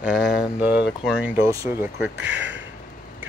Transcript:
And the chlorine doser, the quick